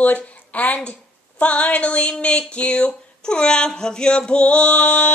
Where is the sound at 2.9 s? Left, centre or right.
Centre.